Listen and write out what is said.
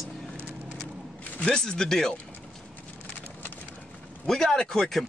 This is the deal. We got to quit